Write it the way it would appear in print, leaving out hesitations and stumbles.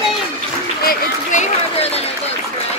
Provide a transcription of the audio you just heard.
It's way harder than it looks, right?